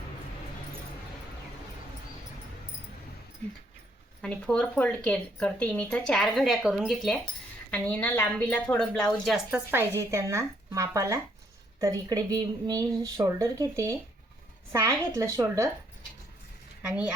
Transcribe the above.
आणि 4 फोल्ड करते मी. तर 4 घड्या करून घेतल्या. आणि ना लांबीला थोडं ब्लाऊज जास्तच पाहिजे त्यांना मापाला, तर इकडे बी मी शोल्डर घेते, 6 घेतलं शोल्डर. आणि